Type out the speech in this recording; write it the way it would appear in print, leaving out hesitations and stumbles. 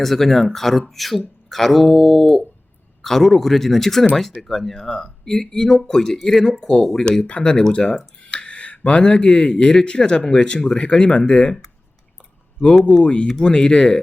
그냥 가로로 그려지는 직선의 방정식 될 거 아니야. 이 놓고 이제 1에 놓고 우리가 이거 판단해 보자. 만약에 얘를 t라 잡은 거야, 친구들. 헷갈리면 안 돼. 로그 2분의 1에.